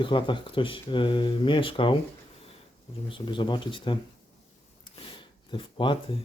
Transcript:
Latach ktoś mieszkał. Możemy sobie zobaczyć te wpłaty.